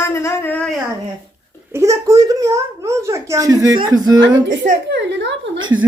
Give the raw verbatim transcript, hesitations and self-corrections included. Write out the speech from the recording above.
Neler neler yani. İki dakika uyudum ya. Ne olacak yani? Çize Yüksel? Kızım. Anne, düşündük öyle, ne yapalım? Çize.